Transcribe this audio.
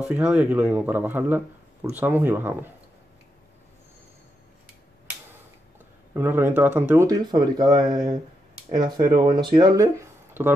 Fijada y aquí lo mismo, para bajarla pulsamos y bajamos. Es una herramienta bastante útil, fabricada en acero inoxidable, totalmente.